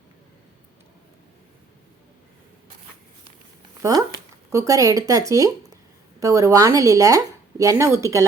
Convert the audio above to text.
இப்போது குக்கரை எடுத்தாச்சு. இப்போ ஒரு வாணலியில் எண்ணெய் ஊற்றிக்கலாம்.